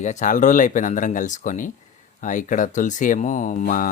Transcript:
ఇక చాలా రోజులు అయిపోయింది అందరం కలుసుకొని. ఇక్కడ తులసి ఏమో మా